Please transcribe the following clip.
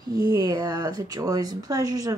Yeah, the joys and pleasures of